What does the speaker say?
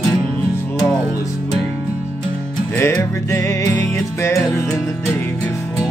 Lawless ways. Every day it's better than the day before.